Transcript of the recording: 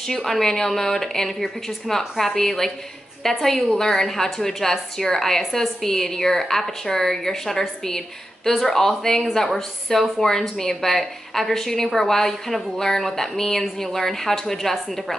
Shoot on manual mode, and if your pictures come out crappy, like, that's how you learn how to adjust your ISO speed, your aperture, your shutter speed. Those are all things that were so foreign to me, but after shooting for a while, you kind of learn what that means and you learn how to adjust in different